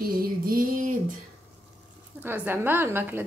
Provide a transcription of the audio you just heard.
يجي لذيذ. زعما الماكلة.